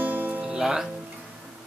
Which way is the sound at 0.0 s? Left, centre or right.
Right.